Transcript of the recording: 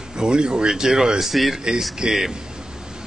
Lo único que quiero decir es que